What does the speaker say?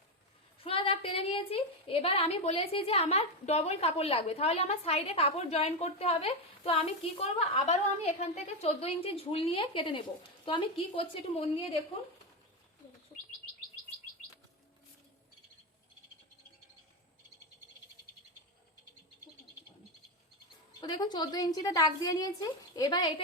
সোজা দাগ টেনে নিয়েছি। এবার আমি বলেছি যে আমার ডবল কাপড় লাগবে, তাহলে আমার সাইডে কাপড় জয়েন করতে হবে। তো আমি কি করব, আবারও আমি এখান থেকে 14 ইঞ্চি ঝুল নিয়ে কেটে নেব। তো আমি কি করছি একটু মন দিয়ে দেখুন। তো দেখুন 14 ইঞ্চিটা দাগ দিয়ে নিয়েছি। এবার এটা